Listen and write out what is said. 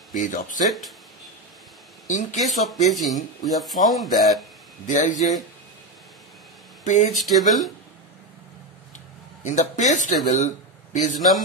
Page offset. In case of paging, we have found that there is a page table. In the page table, page number.